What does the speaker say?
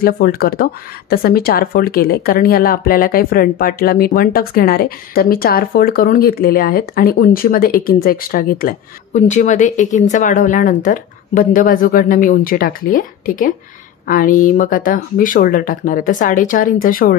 Fold करतो तसं मी 4 fold केले, कारण ह्याला आपल्याला काही फ्रंट पार्टला मी 1 टक्स घेणार आहे, तर मी 4 फोल्ड करून घेतलेले आहेत आणि उंचीमध्ये 1 इंच एक्स्ट्रा घेतलाय. उंचीमध्ये 1 इंच वाढवल्यानंतर बंद बाजूकडनं मी उंची टाकली आहे, ठीक आहे. आणि मग आता मी शोल्डर टाकणार आहे, तर 4.5 इंच शोल्डर.